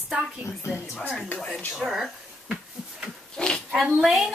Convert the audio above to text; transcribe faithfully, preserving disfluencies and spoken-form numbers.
Stockings then turned with a jerk, and laying.